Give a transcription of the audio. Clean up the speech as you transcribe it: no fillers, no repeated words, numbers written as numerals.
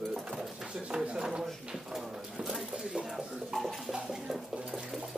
6 away, 7 away.